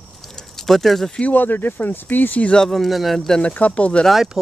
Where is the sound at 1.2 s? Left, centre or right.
Left.